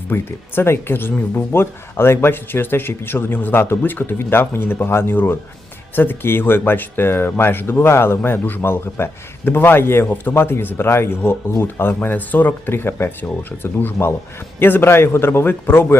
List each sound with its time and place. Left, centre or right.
0.1 s speech: left